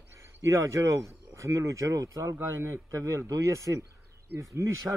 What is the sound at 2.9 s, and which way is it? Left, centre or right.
Speech, right.